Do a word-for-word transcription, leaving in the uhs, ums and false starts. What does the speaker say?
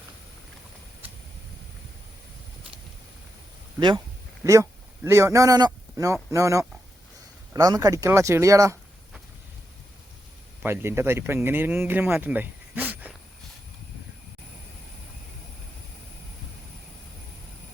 Leo Leo Leo, no no no no no no. എടാ ഒന്ന് കടിക്കള്ള ചെളിയാടാ. പല്ലിന്റെ തരിപ്പ് എങ്ങനെയെങ്കിലും മാറ്റണ്ടേ.